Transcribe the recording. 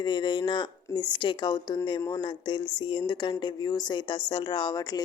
ఏదైనా మిస్టేక్ అవుతుందేమో నాకు తెలిసి, ఎందుకంటే వ్యూస్ అయితే అస్సలు రావట్లేదు.